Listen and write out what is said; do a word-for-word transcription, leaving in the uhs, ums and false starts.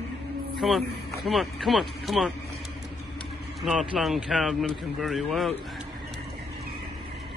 Come on, come on, come on, come on. Not long calf, milking very well.